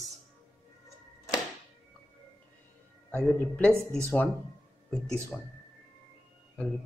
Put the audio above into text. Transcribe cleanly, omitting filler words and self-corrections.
I will replace this one with this one.